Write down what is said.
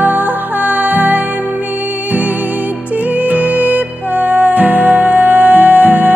Hide me deeper.